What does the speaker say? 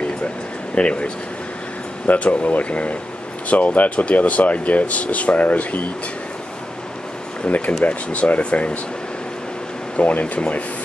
But anyways, that's what we're looking at. So that's what the other side gets as far as heat and the convection side of things going into my